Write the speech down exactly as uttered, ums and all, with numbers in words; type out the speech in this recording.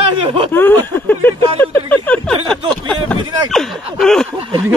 उसकी दाढ़ी उतर गई।